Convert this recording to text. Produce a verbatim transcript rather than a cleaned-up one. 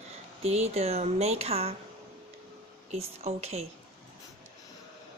Delete the makeup is okay.